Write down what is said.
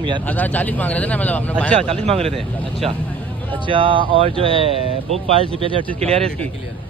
यार। 1040 मांग रहे थे ना, मतलब हमने। अच्छा, 40 मांग रहे थे। अच्छा, और जो है book file CPL हर चीज़ क्लियर है इसकी?